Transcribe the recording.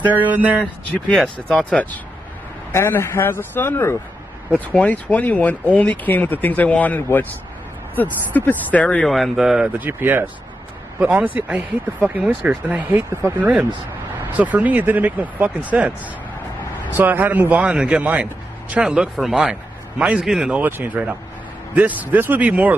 Stereo in there, GPS, it's all touch. And it has a sunroof. The 2021 only came with the things I wanted, was the stupid stereo and the GPS. But honestly, I hate the fucking whiskers and I hate the fucking rims. So for me, it didn't make no fucking sense. So I had to move on and get mine. I'm trying to look for mine. Mine's getting an oil change right now. This would be more